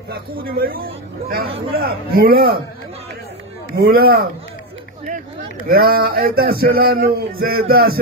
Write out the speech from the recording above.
והכורדים היו מולם. מולם. מולם. והעדה שלנו זה עדה.